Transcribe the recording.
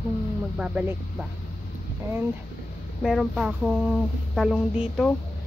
Kung magbabalik ba. And meron pa akong talong dito.